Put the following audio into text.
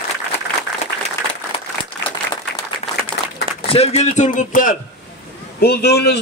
Sevgili Turgutlar, bulduğunuz